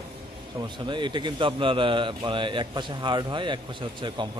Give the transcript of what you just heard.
সমস্যা নেই। এটা কিন্তু আপনার মানে এক পাশে হার্ড হয়, এক পাশে হচ্ছে কমফোর্ট।